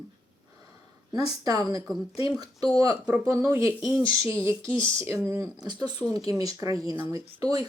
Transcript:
Наставником, тим, хто пропонує інші якісь стосунки між країнами, той,